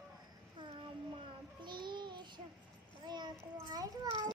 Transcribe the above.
அம்மா ப்ளீஸ், எனக்கு ஒயிட்.